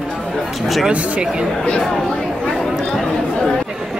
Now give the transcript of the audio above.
Some chicken. Roast chicken.